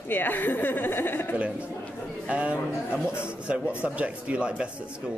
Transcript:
Yeah. Brilliant. And what subjects do you like best at school?